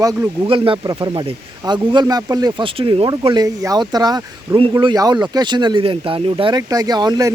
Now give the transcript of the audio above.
ಯಾವಾಗಲೂ Google map prefer ಮಾಡಿ. ಆ ಗೂಗಲ್ ಮ್ಯಾಪಲ್ಲಿ ಫಸ್ಟು ನೀವು ನೋಡ್ಕೊಳ್ಳಿ ಯಾವ ಥರ ರೂಮ್ಗಳು ಯಾವ ಲೊಕೇಶನಲ್ಲಿದೆ ಅಂತ. ನೀವು ಡೈರೆಕ್ಟಾಗಿ ಆನ್ಲೈನ್.